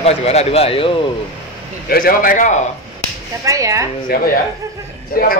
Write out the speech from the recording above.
Siapa juara dua, ayo. Ayo siapa Pak Eko? Siapa ya? Siapa ya? Siapa?